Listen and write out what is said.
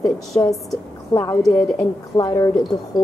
That just clouded and cluttered the whole